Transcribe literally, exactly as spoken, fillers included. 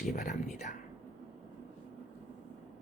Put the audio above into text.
바랍니다.